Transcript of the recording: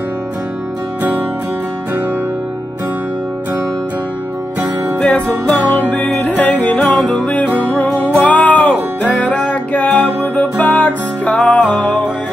There's a long beard hanging on the living room wall that I got with a box car.